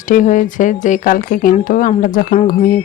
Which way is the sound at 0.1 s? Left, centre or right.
Left.